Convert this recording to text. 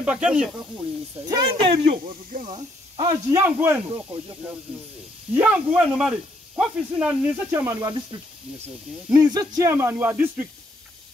Mbagemye. Tenda ebyo. Aji yangu eno. Yangu eno male. Ku ofiisi nani, ninze chairman wa district. Ninze chairman wa district.